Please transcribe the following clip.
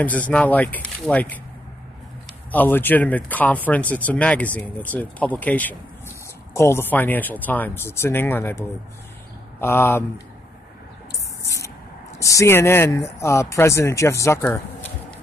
Is not like a legitimate conference. It's a magazine. It's a publication called the Financial Times. It's in England, I believe. CNN President Jeff Zucker.